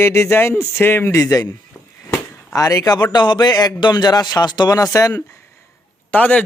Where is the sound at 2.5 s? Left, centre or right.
Left.